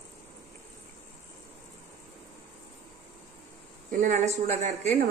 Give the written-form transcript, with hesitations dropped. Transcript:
எண்ணெய் நல்லா சூடாக தான் இருக்குது. நம்ம